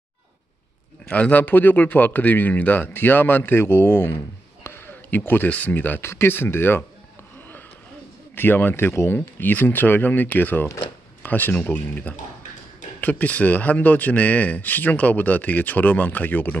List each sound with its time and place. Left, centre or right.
1.0 s speech: left
8.4 s speech: left